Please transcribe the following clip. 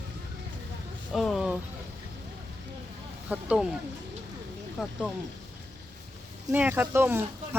เออ ข้าวต้ม ข้าวต้ม แม่ข้าวต้ม